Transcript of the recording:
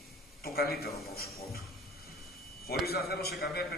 το καλύτερο πρόσωπό του. Χωρίς να θέλω σε καμία